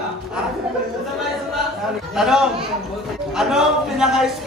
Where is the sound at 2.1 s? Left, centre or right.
Centre.